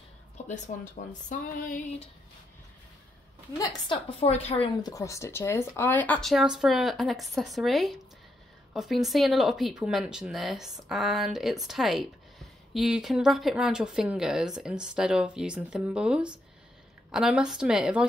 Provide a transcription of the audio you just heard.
Pop this one to one side. Next up, before I carry on with the cross stitches, I actually asked for an accessory. I've been seeing a lot of people mention this, and it's tape. You can wrap it around your fingers instead of using thimbles. And I must admit, if I